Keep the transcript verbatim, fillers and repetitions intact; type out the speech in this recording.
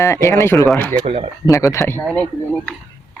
এখানেই শুরু কর না কোথায়?